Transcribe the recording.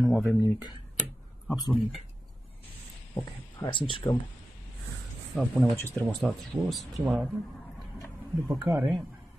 Nu avem nimic. Absolut nimic. Ok, hai să încercăm. Punem acest termostat jos prima dată. După care